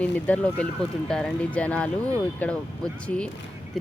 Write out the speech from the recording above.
నిద్రలోకి వెళ్ళిపోతుంటారండి జనాలు ఇక్కడ వచ్చి.